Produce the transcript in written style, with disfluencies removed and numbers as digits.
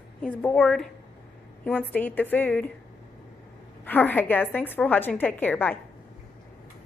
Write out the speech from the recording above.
He's bored. He wants to eat the food. All right, guys. Thanks for watching. Take care. Bye.